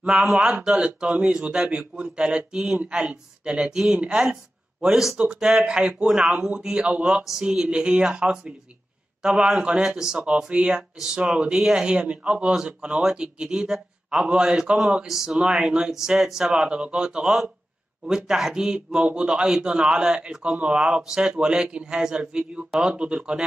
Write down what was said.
مع معدل الترميز وده بيكون 30,000 30,000، والاستقطاب هيكون عمودي أو رأسي اللي هي حرف ال V. طبعا قناة الثقافية السعودية هي من أبرز القنوات الجديدة عبر القمر الصناعي نايل سات 7 درجات غرب، وبالتحديد موجودة أيضا على القمر عرب سات، ولكن هذا الفيديو تردد القناة.